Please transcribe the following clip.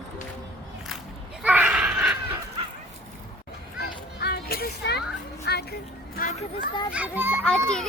Arkadaşlar burası at yeri.